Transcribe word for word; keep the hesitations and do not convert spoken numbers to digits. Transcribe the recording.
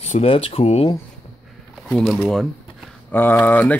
So that's cool. Cool number one. Uh, next.